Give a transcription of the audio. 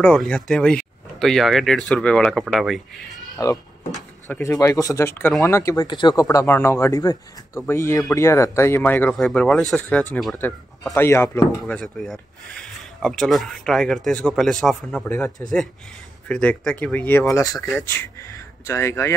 और ले आते हैं भाई। तो ये आ गया 150 रुपये वाला कपड़ा भाई। अब किसी भाई को सजेस्ट करूँगा ना कि भाई किसी को कपड़ा मारना हो गाड़ी पे, तो भाई ये बढ़िया रहता है, ये माइक्रोफाइबर वाला, इससे स्क्रैच नहीं पड़ते, पता ही है आप लोगों को वैसे तो यार। अब चलो ट्राई करते हैं इसको, पहले साफ़ करना पड़ेगा अच्छे से, फिर देखते हैं कि भाई ये वाला स्क्रैच जाएगा या।